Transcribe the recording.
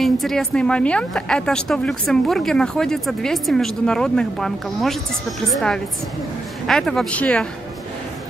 Интересный момент – это что в Люксембурге находится 200 международных банков. Можете себе представить? Это вообще.